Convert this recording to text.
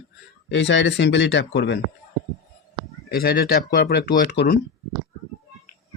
এই সাইডে simply tap করবেন। এই সাইডে ট্যাপ করার পর একটু ওয়েট করুন।